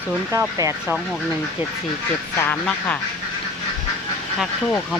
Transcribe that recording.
0982617473 เนาะค่ะ ทักโทรเข้า